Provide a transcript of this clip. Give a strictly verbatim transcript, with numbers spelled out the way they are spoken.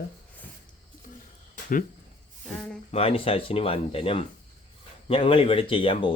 ഉം? മാനുസാസിന് വന്ദനം. ഞങ്ങളിവിടെ ചെയ്യാൻ പോകുന്നത്.